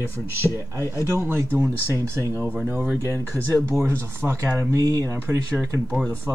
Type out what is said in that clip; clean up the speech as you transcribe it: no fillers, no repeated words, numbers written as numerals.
Different shit. I don't like doing the same thing over and over again because it bores the fuck out of me, and I'm pretty sure it can bore the fuck